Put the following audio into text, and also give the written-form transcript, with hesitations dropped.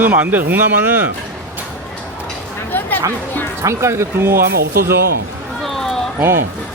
넣으면 안 돼. 동남아는 잠깐 이렇게 두고 하면 없어져. 무서워. 어.